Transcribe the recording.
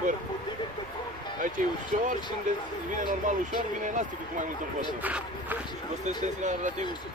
Corp. Aici e ușor și când vine normal ușor, vine elasticul cu mai multă forță. Și păstrezi tensiunea relativ.